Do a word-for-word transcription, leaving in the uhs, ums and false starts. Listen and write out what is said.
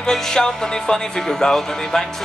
Go shout and the funny figure out and the banks.